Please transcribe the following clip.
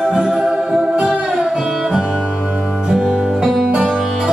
(no speech)